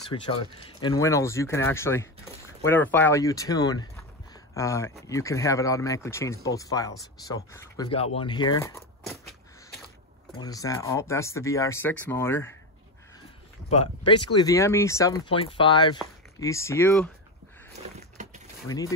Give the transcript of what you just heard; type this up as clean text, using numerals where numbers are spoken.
To each other. In WinLS, you can actually, whatever file you tune, you can have it automatically change both files. So we've got one here. What is that? Oh, that's the VR6 motor. But basically the ME 7.5 ECU. We need to